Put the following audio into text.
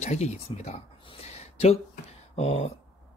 자격이 있습니다. 즉,